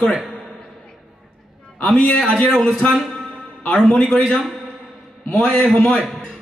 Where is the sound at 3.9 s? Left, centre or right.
Centre.